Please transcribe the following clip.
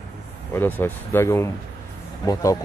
Olha só, esse dragão Mortal